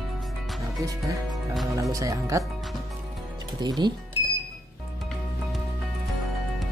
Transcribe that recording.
Nah, oke, sudah. Lalu saya angkat seperti ini.